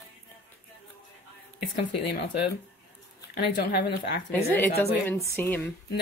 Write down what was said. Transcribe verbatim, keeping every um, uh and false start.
It's completely melted. And I don't have enough activator. Is it? It doesn't even seem.